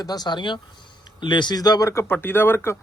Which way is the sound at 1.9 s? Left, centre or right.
Left.